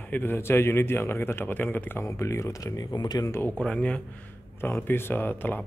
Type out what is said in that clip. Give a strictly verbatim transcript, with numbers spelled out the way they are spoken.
Itu saja unit yang akan kita dapatkan ketika membeli router ini. Kemudian untuk ukurannya kurang lebih setelah.